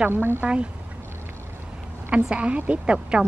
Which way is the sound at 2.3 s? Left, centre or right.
Right.